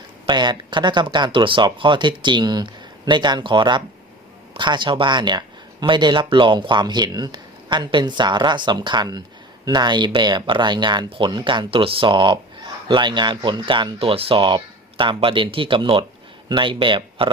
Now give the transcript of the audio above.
8. คณะกรรมการตรวจสอบข้อเท็จจริง ในการขอรับ ค่าเช่าบ้านเนี่ยไม่ได้รับรองความเห็นอันเป็นสาระสำคัญในแบบรายงานผลการตรวจสอบ รายงานผลการตรวจสอบตามประเด็นที่กำหนดในแบบ